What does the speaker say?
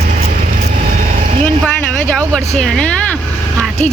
જીવન પાણ હવે જવું પડશે અને હાથી.